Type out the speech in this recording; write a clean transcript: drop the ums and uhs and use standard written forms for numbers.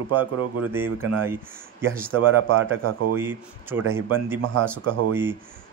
कृपा करो गुरुदेव कनाई। यह शतवर पाठक कोई, छोटहि बंदी महासुख होई।